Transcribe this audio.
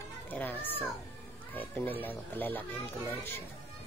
Piraso. Kaya ito na lang, palalakihin ko lang siya.